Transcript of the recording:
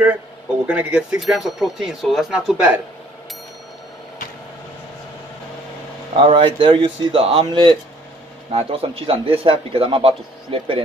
But we're going to get 6 grams of protein, so that's not too bad. All right, there you see the omelet. Now I throw some cheese on this half because I'm about to flip it.